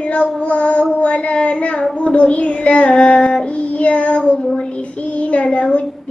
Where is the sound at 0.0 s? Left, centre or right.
Left.